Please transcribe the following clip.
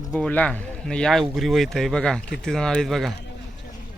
बोला न या उघरी वैत आहे बघा किती जण आलेत बघा.